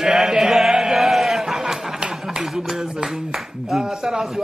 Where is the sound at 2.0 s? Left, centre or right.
Centre.